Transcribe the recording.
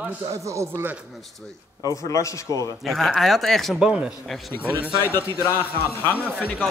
We moeten even overleggen met z'n twee. Over Lars' score. Ja, hij had ergens een bonus. Ergens een Ik vind het feit dat hij eraan gaat hangen, vind ik al.